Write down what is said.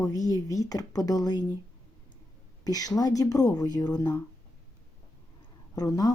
Повіє вітер по долині. Пішла дібровою руна. Руна.